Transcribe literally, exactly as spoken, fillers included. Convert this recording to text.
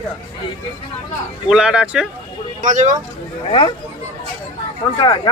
কোলার আছে। হ্যাঁ।